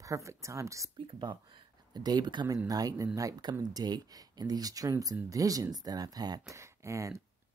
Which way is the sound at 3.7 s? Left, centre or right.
Right.